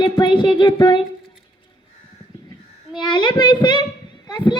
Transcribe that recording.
पैसे घेतोय. मिळाले पैसे? कसले?